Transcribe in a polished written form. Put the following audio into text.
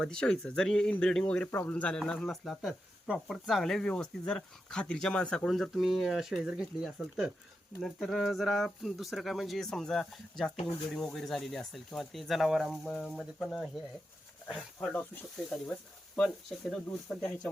शेळीचं जरी इनब्रिडिंग वगैरे प्रॉब्लेम झालेला नसला तर प्रॉपर चांगल्या व्यवस्थित जर खात्रीच्या माणसाकडून जर तुम्ही शेळी जर घेतली असेल तर. नंतर जरा दुसरं काय म्हणजे समजा जास्त इनब्रिडिंग वगैरे झालेली असेल किंवा ते जनावरांमध्ये पण हे आहे, फॉल्ट असू शकतो एका दिवस, पण शक्यतो दूध पण त्या ह्याच्या.